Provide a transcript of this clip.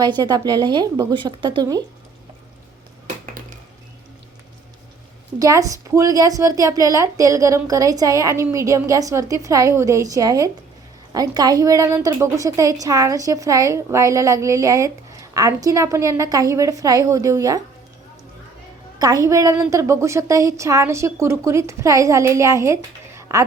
आहेत आपल्याला, हे बघू शकता तुम्ही. फुल गॅसवरती आपल्याला तेल गरम करायचं आहे आणि मीडियम गॅसवरती फ्राय होऊ द्यायचे आहेत. आणि काही वेळानंतर बघू शकता हे छान असे फ्राय व्हायला लागलेले आहेत. आणखीन आपण यांना काही वेळ फ्राय होऊ देऊया. काही वेळानंतर बघू शकता हे छान असे कुरकुरीत फ्राय झालेले आहेत.